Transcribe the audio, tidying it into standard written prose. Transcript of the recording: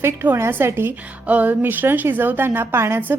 perfect होण्यासाठी मिश्रण शिजवताना पाण्याचं